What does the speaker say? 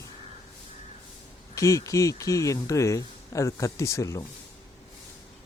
Key key key என்று அது கத்தி செல்லும்.